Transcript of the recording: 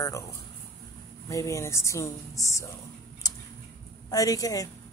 Turtle. Maybe in his teens, so. IDK.